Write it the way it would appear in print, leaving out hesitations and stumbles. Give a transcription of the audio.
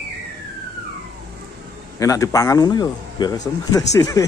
Enak dipangan ngono yo, biar sini.